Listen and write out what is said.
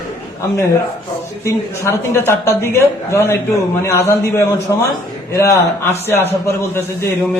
আপনি 3:30 4টার দিকে যখন একটু মানে আজান দিবে এমন সময় এরা আসছে, আসার পরে বলতেছে যে এরকম।